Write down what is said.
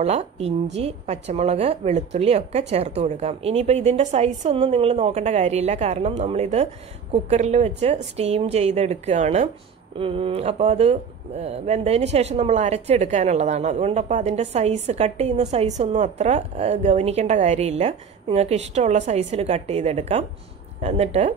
ഇഞ്ചി, പച്ചമുളക്, വെളുത്തുള്ളി ഒക്കെ ചേർത്ത് കൊടുക്കാം. ഇനിയിപ്പോൾ ഇതിന്റെ സൈസൊന്നും നിങ്ങൾ നോക്കേണ്ട കാര്യമില്ല, കാരണം നമ്മളിത് കുക്കറിൽ വെച്ച് സ്റ്റീം ചെയ്തെടുക്കുകയാണ്. അപ്പോൾ അത് വെന്തതിന് ശേഷം നമ്മൾ അരച്ചെടുക്കാനുള്ളതാണ്. അതുകൊണ്ടപ്പോൾ അതിന്റെ സൈസ്, കട്ട് ചെയ്യുന്ന സൈസൊന്നും അത്ര ഗവനിക്കേണ്ട കാര്യമില്ല. നിങ്ങൾക്ക് ഇഷ്ടമുള്ള സൈസിൽ കട്ട് ചെയ്തെടുക്കാം. എന്നിട്ട്